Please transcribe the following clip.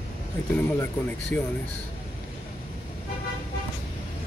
Ahí tenemos las conexiones.